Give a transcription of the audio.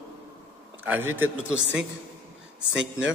Ajoute tèt loto 5, 5 9.